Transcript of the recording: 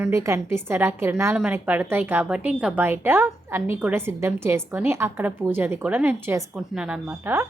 నుండి కనిపిస్తారు. ఆ కిరణాలు మనకి పడతాయి కాబట్టి ఇంకా బయట అన్నీ కూడా సిద్ధం చేసుకొని అక్కడ పూజ అది కూడా నేను చేసుకుంటున్నాను అనమాట.